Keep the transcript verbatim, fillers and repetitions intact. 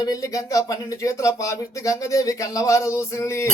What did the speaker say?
వెళ్ళి గంగ పన్నెండు చేతుల పావిర్తి గంగదేవి కళ్ళవార చూసింది.